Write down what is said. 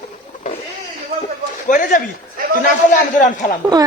কইরে যাবি তুই না করলে আমি তোর ফালাম।